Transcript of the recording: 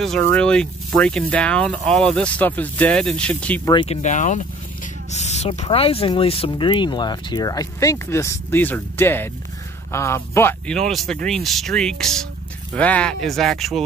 Are really breaking down. All of this stuff is dead and should keep breaking down. Surprisingly, some green left here. I think these are dead, but you notice the green streaks. That is actually